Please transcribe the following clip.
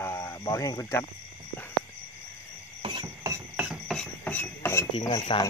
บ่าวเฮงเพิ่นจัดให้ทีมงานช่าง